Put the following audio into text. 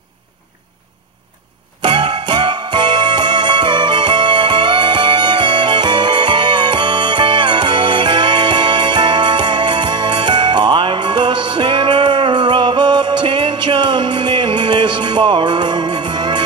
I'm the center of attention in this barroom.